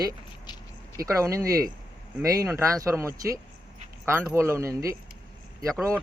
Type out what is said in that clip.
ఇక్కడ ఉండింది main transformer వచ్చి కరెంట్ పోల్లో ఉండింది. ఎక్కడో.